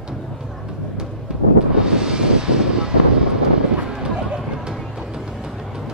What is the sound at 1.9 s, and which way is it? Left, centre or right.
Vehicle, right.